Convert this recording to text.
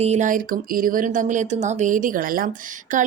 ായിരിക്കും ഇരുവരും തമ്മിലെത്തുന്ന വേദികളെല്ലാം.